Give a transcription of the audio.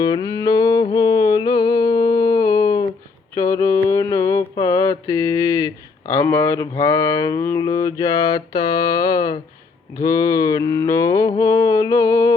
ধন্য হলো চরণ পাতে আমার ভাঙলো যাতা, ধন্য হলো।